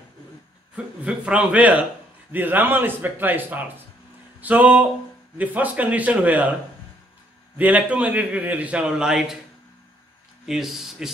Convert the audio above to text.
From where the Raman spectra starts. So the first condition where the electromagnetic radiation of light is